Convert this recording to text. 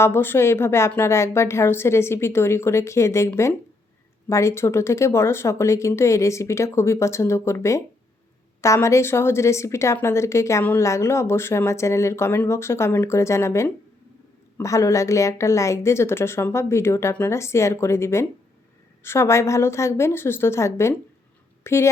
অবশ্যই এভাবে আপনারা একবার ঢ্যাঁড়সের রেসিপি তৈরি করে খেয়ে দেখবেন। বাড়ির ছোট থেকে বড় সকলে কিন্তু এই রেসিপিটা খুবই পছন্দ করবে। তা আমার এই সহজ রেসিপিটা আপনাদেরকে কেমন লাগলো অবশ্যই আমার চ্যানেলের কমেন্ট বক্সে কমেন্ট করে জানাবেন। ভালো লাগলে একটা লাইক দিয়ে যতটা সম্ভব ভিডিওটা আপনারা শেয়ার করে দিবেন। সবাই ভালো থাকবেন, সুস্থ থাকবেন। ফিরে।